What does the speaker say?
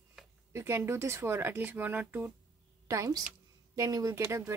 You can do this for at least 1 or 2 times, then you will get a